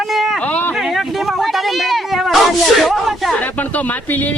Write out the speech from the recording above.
અને એક દીમાં ઉતારીને દઈ દઈએ એવા દાડિયા છે હો પાછા. અરે પણ તો માપી લેવી.